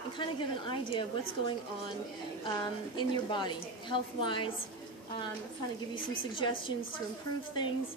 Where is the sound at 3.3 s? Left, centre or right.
Centre.